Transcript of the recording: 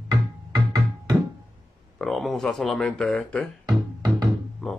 Pero vamos a usar solamente este. No.